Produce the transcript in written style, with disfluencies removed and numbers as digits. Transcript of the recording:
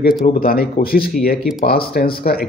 के थ्रू बताने की कोशिश की है कि पास्ट टेंस का।